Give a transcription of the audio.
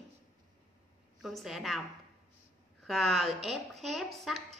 Cô sẽ đọc khờ ép khép sắc.